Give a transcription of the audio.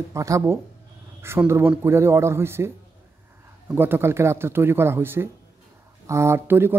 পাঠাবো। সুন্দরবন কুরিয়ারে অর্ডার হয়েছে, গতকালকে রাত্রে তৈরি করা হয়েছে। আর তৈরি করা।